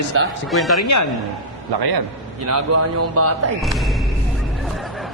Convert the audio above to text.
50 rin yan. Laki yan. Ginagawa niyo ang bata eh.